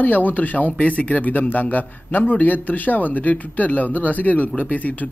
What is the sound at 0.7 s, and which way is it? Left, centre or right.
Speech, left.